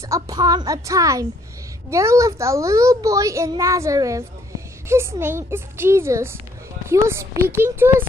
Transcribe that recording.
Upon a time, there lived a little boy in Nazareth. His name is Jesus. He was speaking to his